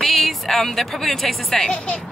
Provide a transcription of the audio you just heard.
These, they're probably going to taste the same.